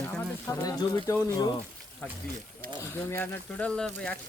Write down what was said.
জমিটাও নিও হাত দিয়ে। জমি আপনার টোটাল।